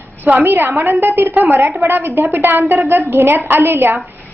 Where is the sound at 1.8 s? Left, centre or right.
Right.